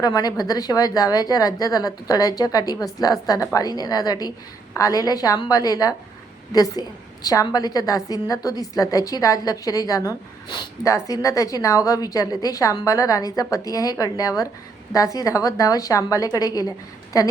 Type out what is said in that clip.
प्रमाणे भद्रश्रवा जावयाच्या राज्यात आला. तो तळ्याच्या काठी बसला असताना पाणी नेण्यासाठी आलेल्या शांबालेच्या दासींना तो दिसला. त्याची राजलक्षणे जाणून दासींनी त्याचे नावगाव विचारले. ते शांबाला राणीचा पती आहे हे कळल्यावर दासी धावत धावत शांबालेकडे गेल्या. त्यांनी.